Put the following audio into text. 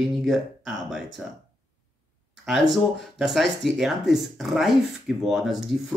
Wenige Arbeiter. Also, das heißt, die Ernte ist reif geworden, also die